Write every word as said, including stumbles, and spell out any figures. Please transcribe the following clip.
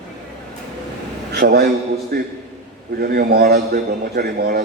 সবাই উপস্থিত পূজনীয় মহারাজদের, ব্রহ্মচারী মহারাজ।